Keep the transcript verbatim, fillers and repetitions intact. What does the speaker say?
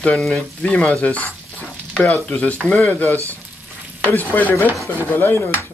On nüüd viimasest peatusest möödas. Päris palju vett on juba läinud.